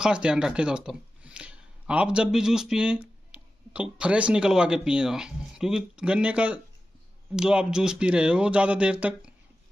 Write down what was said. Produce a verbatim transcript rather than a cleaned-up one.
खास ध्यान रखें दोस्तों। आप जब भी जूस पिएं तो फ्रेश निकलवा के पिएं, क्योंकि गन्ने का जो आप जूस पी रहे हो वो ज़्यादा देर तक।